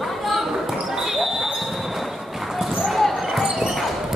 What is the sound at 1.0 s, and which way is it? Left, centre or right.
Basketball bounce, centre.